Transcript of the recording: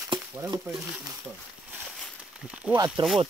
Por eso estoy así como estoy. Cuatro botes.